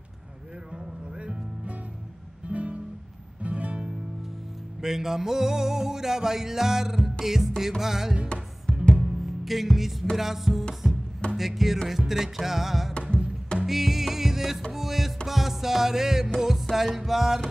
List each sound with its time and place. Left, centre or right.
2.5 s music: right
4.8 s music: centre
8.7 s music: left
9.2 s music: centre